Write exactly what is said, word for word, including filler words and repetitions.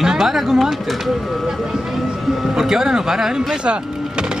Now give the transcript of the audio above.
No para como antes. Porque ahora no para. A ver, empieza.